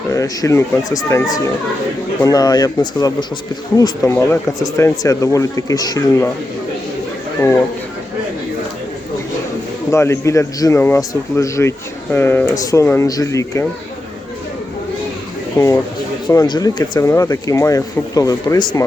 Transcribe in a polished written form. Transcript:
Щільну консистенцію. Вона, я б не сказав би, що з підхрустом, але консистенція доволі таки щільна. От. Далі біля джина у нас тут лежить Сон Анжеліки. От. Сон Анжеліки — це виноград, який має фруктовий присмак.